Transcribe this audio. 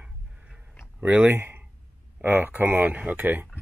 Really? Oh, come on. Okay.